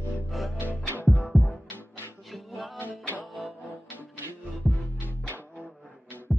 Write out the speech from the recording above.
You want it all, you.